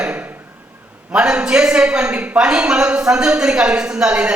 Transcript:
మనం చేసేటువంటి పని మనకు సంతృప్తిని కలిగిస్తుందా లేదా?